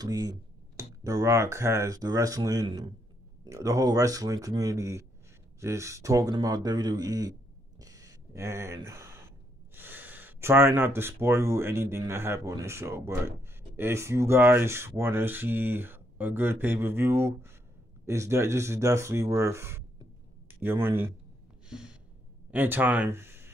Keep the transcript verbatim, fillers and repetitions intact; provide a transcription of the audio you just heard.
The Rock has the wrestling, the whole wrestling community just talking about W W E and trying not to spoil anything that happened on the show. But if you guys wanna see a good pay-per-view, it's that this is definitely worth your money and time.